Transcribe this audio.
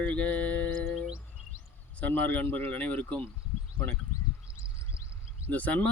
சன்மார்க்க அன்பர்கள் அனைவருக்கும் வணக்கம். இந்த.